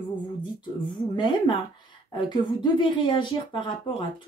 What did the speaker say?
Vous vous dites vous-même, que vous devez réagir par rapport à tout.